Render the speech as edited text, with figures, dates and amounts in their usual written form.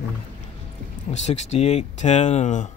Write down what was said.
A 6810 and a